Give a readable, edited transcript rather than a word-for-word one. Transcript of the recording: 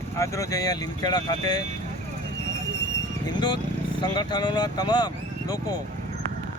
આજરોજ અહીંયા લીમખેડા ખાતે હિન્દુ સંગઠનોના તમામ લોકો.